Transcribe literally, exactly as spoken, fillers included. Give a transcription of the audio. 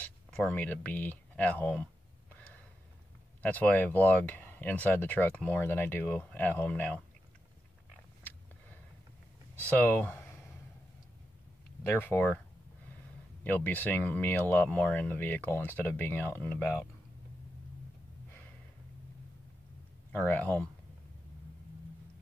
For me to be at home. That's why I vlog inside the truck more than I do at home now. So, therefore, you'll be seeing me a lot more in the vehicle instead of being out and about or at home.